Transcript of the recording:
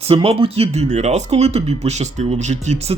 Це, мабуть, єдиний раз, коли тобі пощастило в житті. Це